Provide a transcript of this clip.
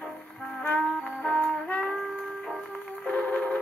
(no speech)